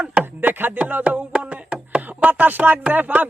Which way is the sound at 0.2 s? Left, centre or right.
Right.